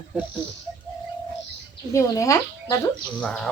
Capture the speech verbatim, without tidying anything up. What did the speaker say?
দিমনে হ্যাঁ দাদু। না।